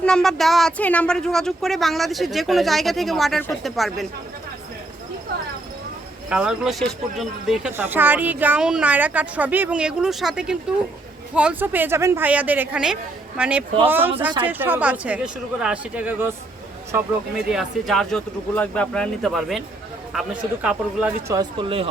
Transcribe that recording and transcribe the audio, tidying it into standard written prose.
Number দেওয়া আছে, এই নাম্বারে যোগাযোগ করে বাংলাদেশের যে কোনো জায়গা থেকে অর্ডার করতে পারবেন। কালারগুলো শেষ পর্যন্ত দেখে তারপর। শাড়ি, গাউন, নায়রা কাট সবই, এবং এগুলোর সাথে কিন্তু ফলসও পেয়ে যাবেন ভাইয়াদের এখানে, মানে ফলস আছে, সব আছে। থেকে শুরু করে 80 টাকা গজ সব রকমেরই আছে। যার যতটুকু লাগবে আপনারা নিতে পারবেন। আপনি শুধু কাপড়গুলো আগে চয়েস করলেই হবে।